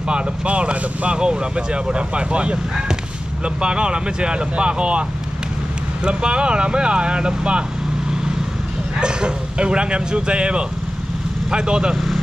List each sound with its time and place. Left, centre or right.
0.1 s speech: right
6.0 s speech: right
9.0 s speech: right
11.9 s vehicle: centre